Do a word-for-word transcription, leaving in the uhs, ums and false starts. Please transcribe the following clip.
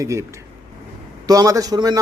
Gift. তো আমাদের শোরুমের নাম।